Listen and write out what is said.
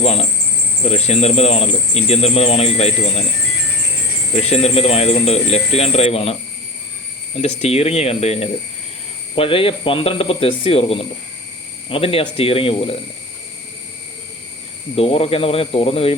ആണ്. Russian നിർമ്മിതമാണല്ലോ, Indian നിർമ്മിതമാണെങ്കിൽ right വന്നേനെ. Russian നിർമ്മിതമായതുകൊണ്ട് left hand ഡ്രൈവാണ്. അതിന്റെ സ്റ്റിയറിങ് കണ്ടു കഴിഞ്ഞാൽ പഴയ 1210 SC ഓർക്കുന്നുണ്ടോ? അതിന്റെ ആ സ്റ്റിയറിങ് പോലെ തന്നെ. ഡോറൊക്കെ എന്ന് പറഞ്ഞാൽ തുറന്നു കഴിയുമ്പോൾ.